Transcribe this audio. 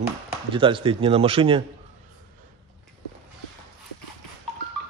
Деталь стоит не на машине.